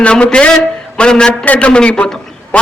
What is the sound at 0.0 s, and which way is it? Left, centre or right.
A man's voice, centre.